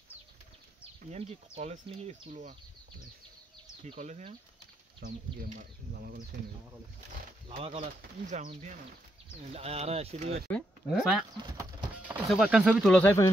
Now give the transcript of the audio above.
ইয়ান কি কলেজ নাকি স্কুল ওয়া? কি college Ian? Lama college. Lama college. In যা হন দিয়া না। আর আসি। Sai, sob ekkán sóbi tulo sai.